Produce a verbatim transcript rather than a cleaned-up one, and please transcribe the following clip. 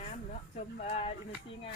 ามเนาะชมว่าอินทรีงาม.